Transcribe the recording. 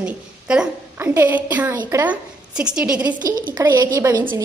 కదా. అంటే ఇక్కడ 60 డిగ్రీస్కి ఇక్కడ ఏకీభవించింది.